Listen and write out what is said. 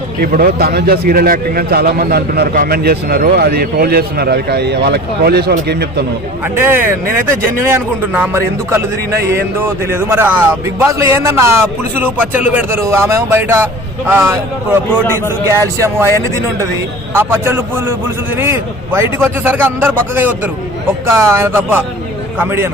ఇప్పుడు Tanuja serial acting అని చాలా మంది అంటున్నారు, కామెంట్ చేస్తున్నారు, అది ట్రోల్ చేస్తున్నారు. అది వాళ్ళకి ట్రోల్ చేసే వాళ్ళకి ఏం చెప్తాను? అంటే నేనైతే జెన్యునే అనుకుంటున్నా. మరి ఎందుకు కళ్ళు తిరిగినా ఏందో తెలియదు. మరి ఆ బిగ్ బాస్ లో ఏందన్నా పులుసులు పచ్చళ్ళు పెడతారు, ఆమె బయట ప్రోటీన్స్ కాల్షియం అవన్నీ తిని ఉంటది. ఆ పచ్చళ్ళు పులుసులు తిని బయటకు వచ్చేసరికి అందరు పక్కగా వస్తారు, ఒక్క ఆయన తప్ప కమెడియన్.